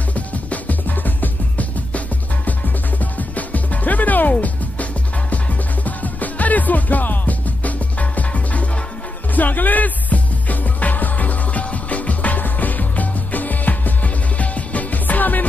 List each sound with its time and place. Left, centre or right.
0.1 s music: left
5.9 s music: left